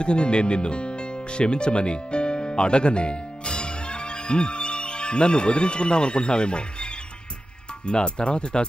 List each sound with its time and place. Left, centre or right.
0.0 s speech: left